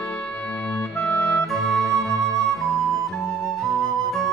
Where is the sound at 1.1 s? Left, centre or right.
Centre.